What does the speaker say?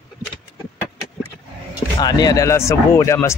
Ni adalah servo dan.